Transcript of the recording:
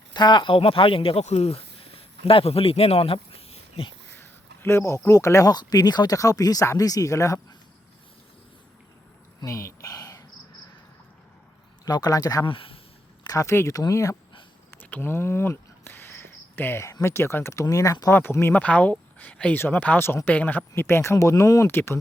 ถ้าเอามะพร้าวอย่างเดียวก็คือ ได้ผลผลิตแน่นอนครับ นี่ เริ่มออกลูกกันแล้วเพราะปีนี้เขาจะเข้าปีที่3ที่4กันแล้วครับ นี่ เรากำลังจะทำ คาเฟ่อยู่ตรงนี้นะครับ อยู่ตรงนู้น แต่ไม่เกี่ยวกันกับตรงนี้นะ เพราะว่าผมมีมะพร้าวไอ้สวนมะพร้าวสองแปลงนะครับ มีแปลงข้างบนนู้นเก็บผล